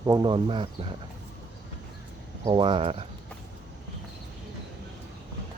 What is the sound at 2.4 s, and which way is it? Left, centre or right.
Speech, centre.